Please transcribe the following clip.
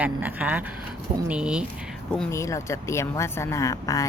กันนะคะพรุ่งนี้เราจะเตรียมวาสนาไป